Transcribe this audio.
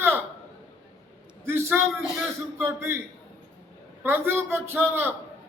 దిశానిర్దేశంతో ప్రజల పక్షాన.